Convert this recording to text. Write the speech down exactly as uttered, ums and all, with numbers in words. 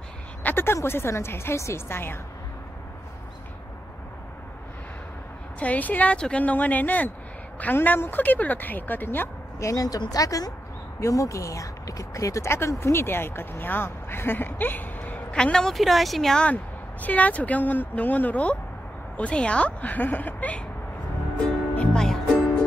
따뜻한 곳에서는 잘 살 수 있어요. 저희 신라 조경농원에는 광나무 크기별로 다 있거든요. 얘는 좀 작은 묘목이에요. 이렇게 그래도 작은 분이 되어 있거든요. 광나무 필요하시면 신라 조경농원으로 오세요. 예뻐요.